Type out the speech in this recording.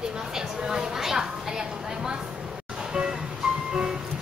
すいません。かしこまりました。ありがとうございます。